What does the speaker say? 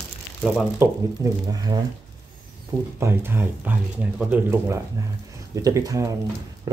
ระวังตกนิดหนึ่งนะฮะ พูดไปถ่ายไปไงก็เดินลงละนะฮะเดี๋ยวจะไปทาน